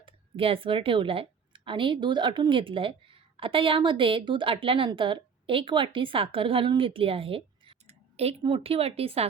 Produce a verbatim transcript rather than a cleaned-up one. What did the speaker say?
गॅसवर ठेवला आहे आणि दूध आटून घेतलं आहे. आता यामध्ये दूध आटल्यानंतर एक वाटी साखर घालून घेतली आहे. एक मोठी वाटी साखर.